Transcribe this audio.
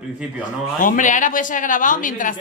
Principio no hay. Hombre, ahora puede ser grabado mientras.